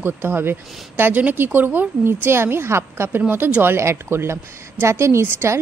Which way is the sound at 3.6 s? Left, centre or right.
Right.